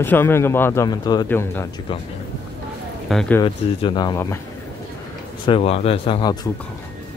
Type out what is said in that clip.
下面跟爸咱们都在电动去逛，那个就那拜拜。所以我要在3号出口。